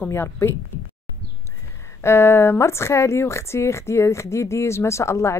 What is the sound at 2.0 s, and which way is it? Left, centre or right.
Speech, left.